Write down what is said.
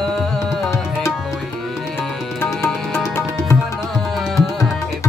है कोई फना के।